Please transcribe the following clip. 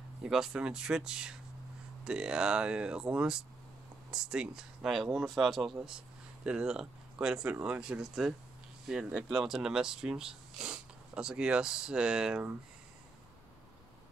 I kan også følge min Twitch. Det er Rune Sten. Nej, Rune 4062. Det er det, det hedder. Gå ind og følg mig, hvis I har lyst til det. Fordi jeg glæder mig til den her masse streams. Og så kan I også.